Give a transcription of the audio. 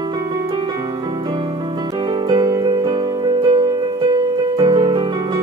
(no speech)